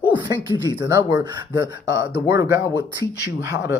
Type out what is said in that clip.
Oh, thank you, Jesus. In other words, the word of God will teach you how to